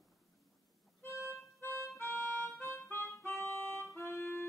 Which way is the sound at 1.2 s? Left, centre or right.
Left.